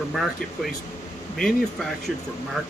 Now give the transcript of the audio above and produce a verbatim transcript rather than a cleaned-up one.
Marketplace, manufactured for market.